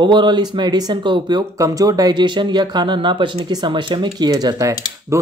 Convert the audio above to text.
Overall इस medicine का उपयोग कमजोर डाइजेशन या खाना ना पचने की समस्या में किया जाता है।